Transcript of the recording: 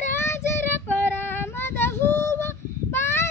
ರಾಜರ ಪರಾಮದ ಹೂವ.